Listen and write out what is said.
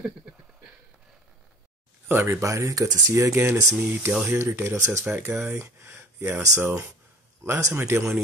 Hello everybody, good to see you again. It's me, Dale here, the Data Obsessed Fat Guy. Yeah, so last time I did one of